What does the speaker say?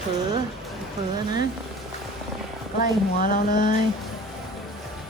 เผลอเผลอนะ ใกล้หัวเราเลย